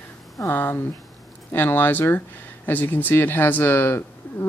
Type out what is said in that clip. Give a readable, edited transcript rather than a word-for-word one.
analyzer. As you can see, it has a